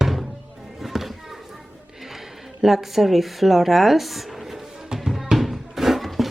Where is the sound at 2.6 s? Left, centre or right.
Centre.